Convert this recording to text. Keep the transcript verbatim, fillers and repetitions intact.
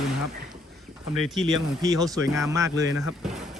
นะครับ ทำเลที่เลี้ยงของพี่เขาสวยงามมากเลยนะครับ